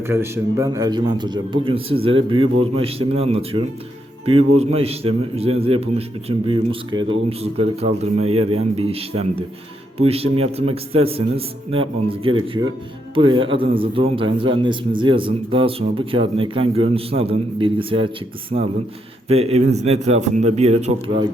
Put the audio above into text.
Kardeşlerim, ben Ercüment Hoca. Bugün sizlere büyü bozma işlemini anlatıyorum. Büyü bozma işlemi üzerinize yapılmış bütün büyü, muska ya da olumsuzlukları kaldırmaya yarayan bir işlemdir. Bu işlemi yaptırmak isterseniz ne yapmanız gerekiyor? Buraya adınızı, doğum tarihinizi ve anne isminizi yazın. Daha sonra bu kağıdın ekran görüntüsünü alın, bilgisayar çıktısını alın ve evinizin etrafında bir yere toprağa